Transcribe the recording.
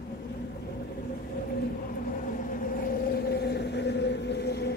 (no speech)